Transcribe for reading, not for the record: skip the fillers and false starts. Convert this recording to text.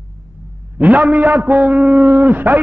Lump यकुन।